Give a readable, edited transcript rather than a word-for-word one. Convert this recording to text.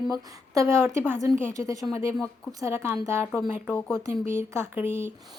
मग तव्यावरती भाजून घ्यायचे. त्याच्यामध्ये मग खूप सारा कांदा, टोमॅटो, कोथिंबीर, काकडी.